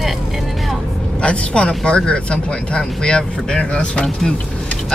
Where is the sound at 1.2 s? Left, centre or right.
Left.